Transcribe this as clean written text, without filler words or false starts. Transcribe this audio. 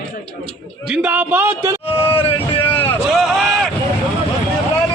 జిందాబాద్.